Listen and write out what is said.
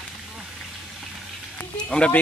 আমরা।